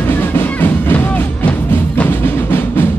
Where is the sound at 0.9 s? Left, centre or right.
Left.